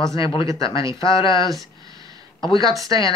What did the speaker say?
Wasn't able to get that many photos. We got to stay in